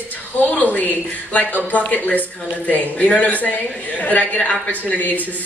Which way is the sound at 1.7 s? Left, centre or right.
Left.